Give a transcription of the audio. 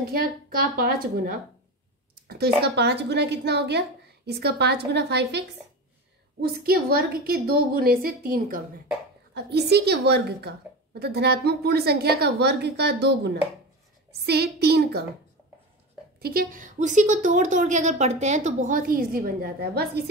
संख्या का 5 गुना, तो इसका 5 गुना कितना हो गया, इसका 5 गुना 5x, उसके वर्ग के 2 गुने से 3 कम है। अब इसी के वर्ग का मतलब धनात्मक पूर्ण संख्या का वर्ग का 2 गुना से 3 कम, ठीक है। उसी को तोड़ तोड़ के अगर पढ़ते हैं तो बहुत ही इजीली बन जाता है। बस इसे।